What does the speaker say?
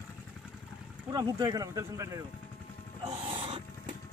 পুরা মুখ দেখে না, টেনশন বাইরে।